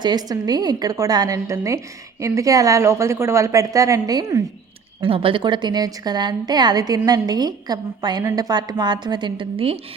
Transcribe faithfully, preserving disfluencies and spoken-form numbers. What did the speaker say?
చేస్తుంది ఇక్కడ కూడా అని అంటుంది. ఎందుకే అలా లోపలిది కూడా వాళ్ళు పెడతారండి, లోపలిది కూడా తినేయచ్చు కదా అంటే అది తిందండి, పైన ఉండే పార్ట్ మాత్రమే తింటుంది.